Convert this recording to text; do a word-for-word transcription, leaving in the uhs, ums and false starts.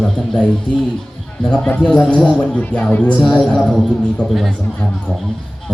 หรับท่านใดที่นะครับมาเที่ยวในช่วงวันหยุดยาวด้วย ใช่ครับผม พรุ่งนี้ก็เป็นวันสำคัญของ